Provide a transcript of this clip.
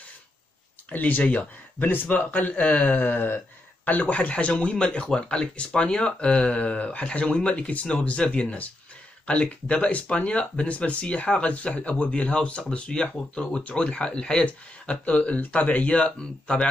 اللي جاية. بالنسبة قال لك واحد الحاجة مهمة الاخوان، قال لك اسبانيا واحد الحاجة مهمة اللي كيتسناوها بزاف ديال الناس. قال لك دابا اسبانيا بالنسبة للسياحة غادي تفتح الأبواب ديالها وتستقبل السياح وتعود الحياة الطبيعية.